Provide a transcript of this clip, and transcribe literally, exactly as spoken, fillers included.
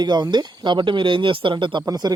ఉంది. కాబట్టి మీరు ఏం చేస్తారంటే తప్పనిసరిగా.